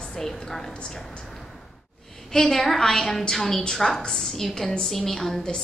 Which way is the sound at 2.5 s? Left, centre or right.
Centre.